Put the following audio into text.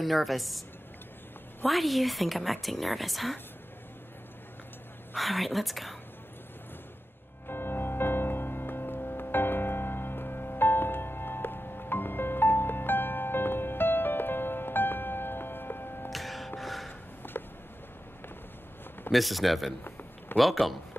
Nervous. Why do you think I'm acting nervous, huh? All right, let's go. Mrs. Nevin, welcome.